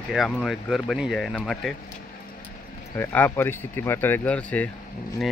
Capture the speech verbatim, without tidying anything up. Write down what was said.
કે આમનું એક ઘર બની જાય એના માટે. હવે આ પરિસ્થિતિમાં અત્યારે ઘર છે ને.